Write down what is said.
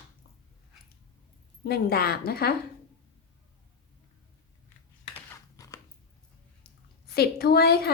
1ดาบนะคะ10ถ้วยค่ะ